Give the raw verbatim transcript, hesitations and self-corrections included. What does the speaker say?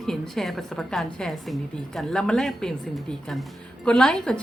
เห็นแชร์ประสบการณ์แชร์สิ่งดีๆกัน แล้วมาแลกเปลี่ยนสิ่งดีๆกัน กดไลค์กด